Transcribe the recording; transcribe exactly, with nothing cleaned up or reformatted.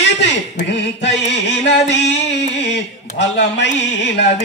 ఇది వింతైనది బలమైనది.